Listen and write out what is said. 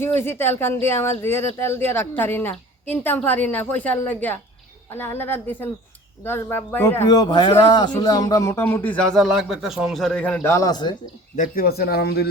হয়েছি তেল খান দিয়ে আমার জিয়ের তেল দিয়ে রাখতারি না, কিনতাম পারি না পয়সার লাগিয়া, মানে আনারা দিছেন 10 বাপ ভাইরা। তো প্রিয় ভাইয়েরা, আসলে আমরা মোটামুটি যা যা লাগবে একটা সংসারে, এখানে ডাল আছে দেখতে পাচ্ছেন, আলহামদুলিল্লাহ।